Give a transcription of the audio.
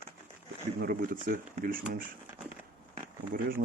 Потрібно робити це більш-менш обережно.